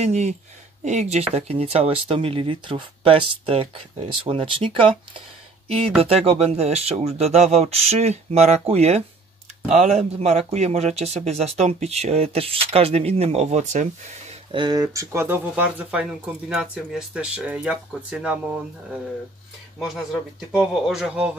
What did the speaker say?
Dyni i gdzieś takie niecałe 100 ml pestek słonecznika. I do tego będę jeszcze dodawał 3 marakuje, ale marakuje możecie sobie zastąpić też każdym innym owocem. Przykładowo bardzo fajną kombinacją jest też jabłko cynamon. Można zrobić typowo orzechowe.